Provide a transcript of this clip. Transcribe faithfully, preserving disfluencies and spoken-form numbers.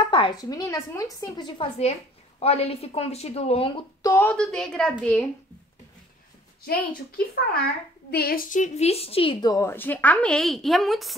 Parte. Meninas, muito simples de fazer. Olha, ele ficou um vestido longo, todo degradê. Gente, o que falar deste vestido? Amei! E é muito